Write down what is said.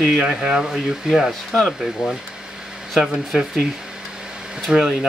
I have a UPS, not a big one, 750. It's really